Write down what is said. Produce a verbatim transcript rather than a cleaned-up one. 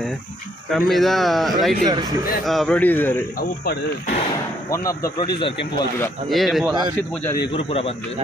ಕಮ್ಮಿದ lightings producer. ಅವು ಉಪ್ಪಾಡು one of the producer ಕೆಂಪು ಬಲ್ಬುದ. ಏರು? ಕೆಂಪು ಅಕ್ಷಿತ್ ಪೂಜಾರಿ ಗುರುಪುರ ಬಂದು.